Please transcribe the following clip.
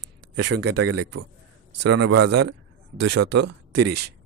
এই সংখ্যাটাকে লিখব 94,230।